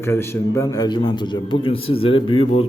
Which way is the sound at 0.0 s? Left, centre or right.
Centre.